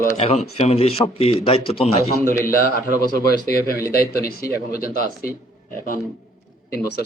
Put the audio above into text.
এখন ফ্যামিলির সব কি দায়িত্ব তোর নাকি? আলহামদুলিল্লাহ, 18 বছর বয়স থেকে ফ্যামিলি দায়িত্ব নিচ্ছি, এখন পর্যন্ত আছি। এখন 3 বছর।